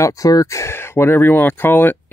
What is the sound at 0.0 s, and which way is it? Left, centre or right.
Speech, left.